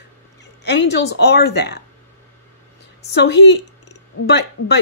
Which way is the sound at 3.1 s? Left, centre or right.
Left.